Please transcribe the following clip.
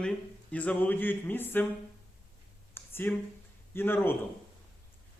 І заволодіють місцем цим і народом.